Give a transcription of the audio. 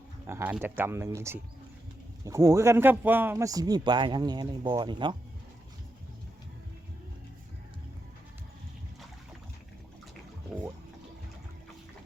อาหารจากกำหนึ่งจังซี่ อยากฮู้คือกันครับว่ามันสิมีปลาหยังแหน่ในบ่อนี่เนาะ โอ้